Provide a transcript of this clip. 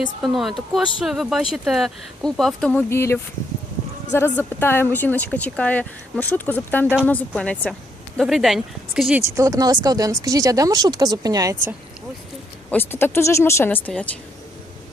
Спиною також ви бачите купа автомобілів. Зараз запитаємо, жіночка чекає маршрутку, запитаємо, де вона зупиниться. Добрий день. Скажіть, телеканал СК1, скажіть, а де маршрутка зупиняється? Ось тут. Ось тут, так тут же ж машини стоять.